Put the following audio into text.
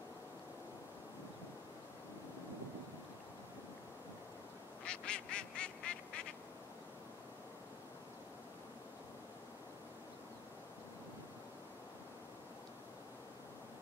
(no speech)